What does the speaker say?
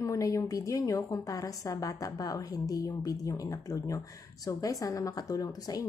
Muna yung video nyo kung para sa bata ba o hindi yung video yung in-upload nyo. So guys, sana makatulong to sa inyo.